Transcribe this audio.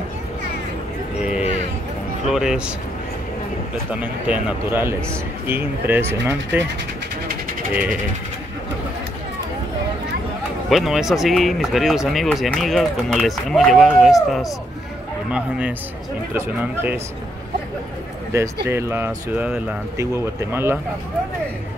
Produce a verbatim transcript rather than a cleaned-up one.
Eh, con flores completamente naturales. Impresionante. Eh, bueno, es así, mis queridos amigos y amigas, como les hemos llevado estas imágenes impresionantes desde la ciudad de la Antigua Guatemala.